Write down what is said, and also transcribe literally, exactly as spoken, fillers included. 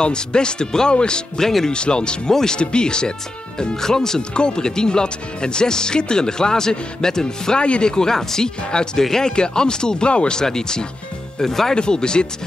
Lands beste brouwers brengen u 's lands mooiste bierset. Een glanzend koperen dienblad en zes schitterende glazen met een fraaie decoratie uit de rijke Amstel brouwerstraditie. Een waardevol bezit.